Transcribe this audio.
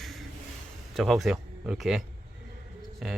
자, 봐보세요. 이렇게.